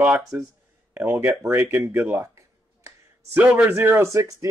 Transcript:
Boxes, and we'll get breaking. Good luck. Silver 060.